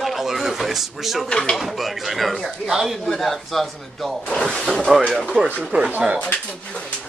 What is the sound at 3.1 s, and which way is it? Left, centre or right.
Speech, centre.